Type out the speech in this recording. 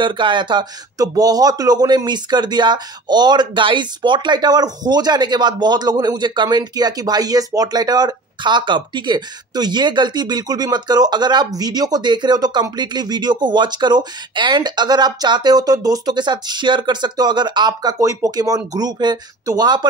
का आया था, तो बहुत लोगों ने मिस कर दिया। और guys spotlight our हो जाने के बाद बहुत लोगों ने मुझे कमेंट किया कि भाई ये स्पॉटलाइट our था कब, ठीक है। तो ये गलती बिल्कुल भी मत करो। अगर आप वीडियो को देख रहे हो तो कंप्लीटली वीडियो को वॉच करो, एंड अगर आप चाहते हो तो दोस्तों के साथ शेयर कर सकते हो। अगर आपका कोई पोकेमॉन ग्रुप है तो वहां पर।